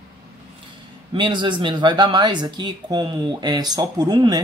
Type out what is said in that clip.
Menos vezes menos vai dar mais aqui, como é só por 1, né?